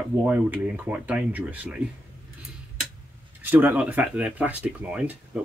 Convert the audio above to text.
Wildly and quite dangerously. Still don't like the fact that they're plastic, mind, but